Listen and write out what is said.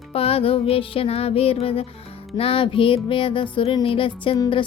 పాదో వ్యస్య నాభిర్వేద సురనిలశ్చంద్ర.